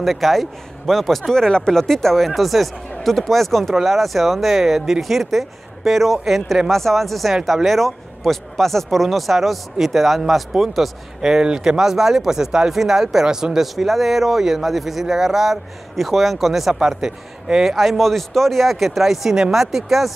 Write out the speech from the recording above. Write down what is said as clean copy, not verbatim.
Cae. Bueno, pues tú eres la pelotita, güey. Entonces tú te puedes controlar hacia dónde dirigirte, pero entre más avances en el tablero, pues pasas por unos aros y te dan más puntos. El que más vale, pues está al final, pero es un desfiladero y es más difícil de agarrar y juegan con esa parte. Hay modo historia que trae cinemáticas.